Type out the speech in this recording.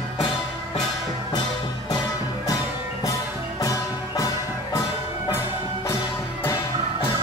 (no speech)